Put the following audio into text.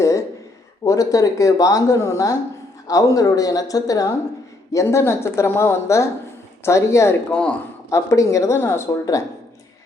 ஒருத்தருக்கு வாங்கணுன்னா அவங்களுடைய நட்சத்திரம் எந்த நட்சத்திரமாக வந்தால் சரியாக இருக்கும் அப்படிங்கிறத நான் சொல்கிறேன்.